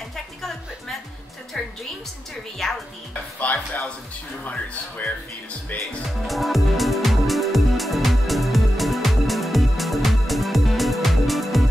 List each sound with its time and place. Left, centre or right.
0.1 s music: centre
2.6 s speech: centre
3.3 s speech: left
6.2 s music: centre